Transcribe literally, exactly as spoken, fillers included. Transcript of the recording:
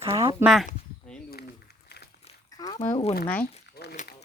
ครับมา มืออุ่นไหม